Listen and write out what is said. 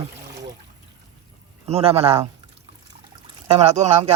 นู่นได้มาแล้ว ได้มาแล้วตวงแล้ว